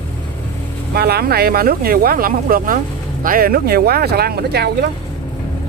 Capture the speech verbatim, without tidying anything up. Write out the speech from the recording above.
Mà làm cái này mà nước nhiều quá làm không được nữa, tại vì nước nhiều quá xà lan mình nó trao dữ lắm.